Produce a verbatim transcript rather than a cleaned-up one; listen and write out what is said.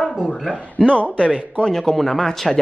Burla. No, te ves, coño, como una macha.